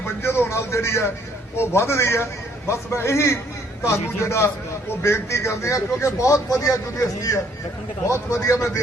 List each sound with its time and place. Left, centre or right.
0.0 s music: left
1.5 s a man's voice: left
8.1 s speech: left